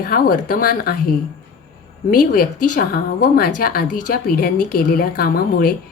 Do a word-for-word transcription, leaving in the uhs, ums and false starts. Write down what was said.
हा वर्तमान आहे. मी व्यक्तिशः व माझ्या आधीच्या पिढ्यांनी केलेल्या कामामुळे.